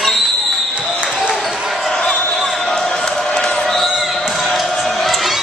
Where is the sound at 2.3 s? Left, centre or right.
Centre.